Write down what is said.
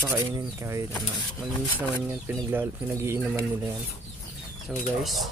Pakainin kahit ano. Malinis naman yan, pinag-iinuman nila yan. So guys.